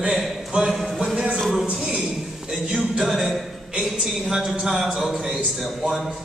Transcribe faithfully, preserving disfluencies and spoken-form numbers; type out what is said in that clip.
Man, but when there's a routine and you've done it eighteen hundred times, okay, step one,